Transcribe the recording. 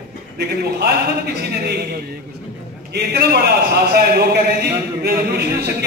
लेकिन मुखालफत किसी ने नहीं की। ये इतना बड़ा असासा है, लोग कहते हैं जी रेजोल्यूशन से।